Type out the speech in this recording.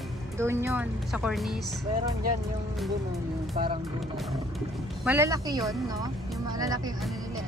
Doon yon sa Corniche. Meron dyan yung gano'n, yung parang guna. Malalaki yon, no? Yung malalaki yung ano nila.